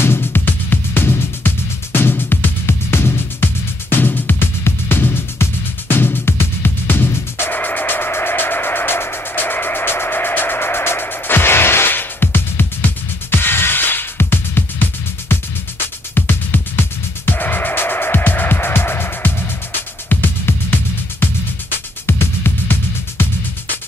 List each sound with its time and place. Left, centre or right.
0.0 s music: left
3.9 s music: left
16.2 s music: left
22.0 s music: left